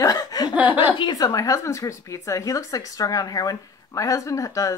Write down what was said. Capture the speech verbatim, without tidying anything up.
Pizza. My husband's crazy pizza. He looks like strung out on heroin. My husband does.